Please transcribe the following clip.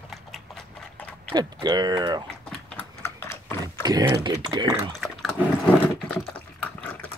Good girl. Good girl, good girl.